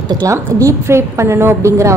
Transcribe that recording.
எடுத்துக்கலாம். Deep fry பண்ணணும் அப்படிங்கிற